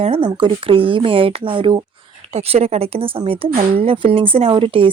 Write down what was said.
നമുക്കൊരു ക്രീമി ആയിട്ടുള്ള ഒരു ടെക്സ്ചർ കിടക്കുന്ന സമയത്ത് നല്ല ഫില്ലിങ്സിന് ആ ഒരു ടേസ്റ്റ്.